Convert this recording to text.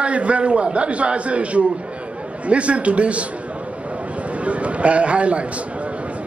It very well. That is why I say you should listen to these highlights.